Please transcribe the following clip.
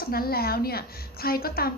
จากนั้นแล้วเนี่ยใครก็ตาม